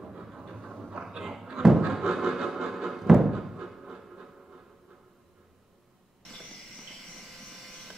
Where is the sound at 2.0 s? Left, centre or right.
Centre.